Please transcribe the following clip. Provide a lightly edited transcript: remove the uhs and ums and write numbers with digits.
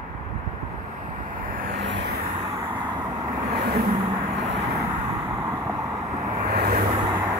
(no speech)